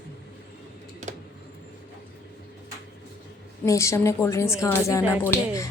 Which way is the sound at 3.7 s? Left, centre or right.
Centre.